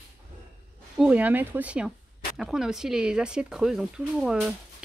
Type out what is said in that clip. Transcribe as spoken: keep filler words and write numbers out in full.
Ou rien mettre aussi, hein. Après, on a aussi les assiettes creuses, donc toujours euh,